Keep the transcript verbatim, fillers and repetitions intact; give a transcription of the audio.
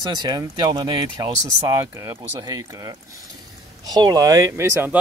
之前钓的那一条是沙蛤，不是黑蛤。后来没想到。